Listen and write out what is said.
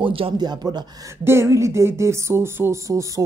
Jam their brother. They really, they so, so, so, so.